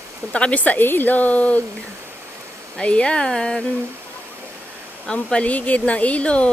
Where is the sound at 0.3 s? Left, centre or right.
Left.